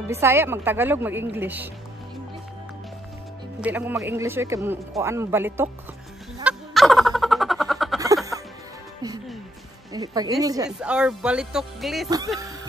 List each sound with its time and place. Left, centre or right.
0.1 s speech: centre
3.6 s speech: centre
6.4 s music: centre
9.0 s music: centre
9.9 s speech: centre
10.8 s speech: centre